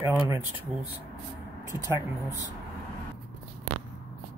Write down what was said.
Allen wrench tools to tighten those.